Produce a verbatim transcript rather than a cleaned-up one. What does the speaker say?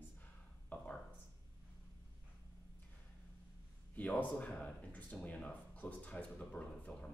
of Arts. He also had, interestingly enough, close ties with the Berlin Philharmonic.